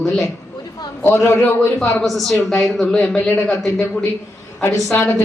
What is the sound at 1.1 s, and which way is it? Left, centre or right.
Speech, left.